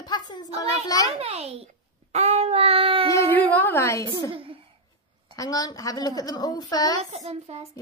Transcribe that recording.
The patterns, my lovely. I'm 8. Yeah, you are 8. Hang on, have a look at them all first. Look at them first.